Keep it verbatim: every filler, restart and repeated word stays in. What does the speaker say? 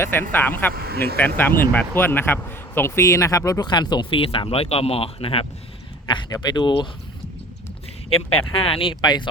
แสนสามครับหนึ่งแสนสามหมื่นบาทถ้วนนะครับ ส่งฟรีนะครับ รถทุกคันส่งฟรี สามร้อย กม นะครับ อ่ะ เดี๋ยวไปดู เอ็ม แปดสิบห้า นี่ไป